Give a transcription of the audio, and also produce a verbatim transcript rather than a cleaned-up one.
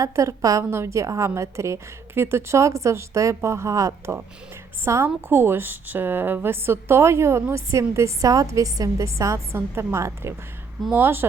Певно, в діаметрі. Квіточок завжди багато. Сам кущ висотою, ну, сімдесят-вісімдесят сантиметрів. Може.